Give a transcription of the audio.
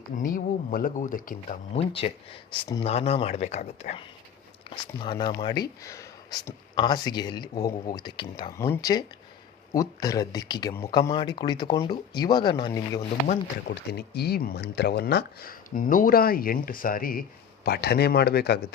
ನೀವು ಮಲಗುವುದಕ್ಕಿಂತ ಮುಂಚೆ ಸ್ನಾನ ಮಾಡಬೇಕಾಗುತ್ತೆ. ಸ್ನಾನ ಮಾಡಿ ಹಾಸಿಗೆಯಲ್ಲಿ ಹೋಗುವುದಕ್ಕಿಂತ ಮುಂಚೆ ಉತ್ತರ ದಿಕ್ಕಿಗೆ ಮುಖ ಮಾಡಿ ಕುಳಿತುಕೊಂಡು, ಇವಾಗ ನಾನು ನಿಮಗೆ ಒಂದು ಮಂತ್ರ ಕೊಡ್ತೀನಿ. ಈ ಮಂತ್ರವನ್ನು 108 ಸಾರಿ ಪಠನೆ ಮಾಡಬೇಕಾಗುತ್ತೆ.